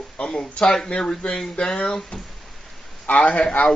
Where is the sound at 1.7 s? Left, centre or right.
Left.